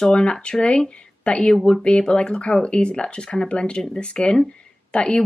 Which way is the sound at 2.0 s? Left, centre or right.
Left.